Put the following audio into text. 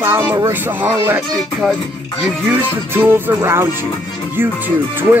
Found Marissa Harlett because you use the tools around you. YouTube, Twitter.